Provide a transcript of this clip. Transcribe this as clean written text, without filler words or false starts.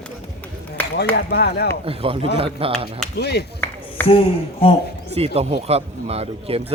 ขออนุญาตบ้าแล้ว ขออนุญาตมานะครับ ลุย 4-6 4-6ครับ มาดูเกม